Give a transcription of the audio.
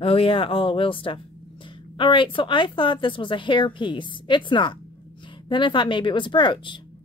Oh yeah, all Will stuff. All right, so I thought this was a hair piece. It's not. Then I thought maybe it was a brooch.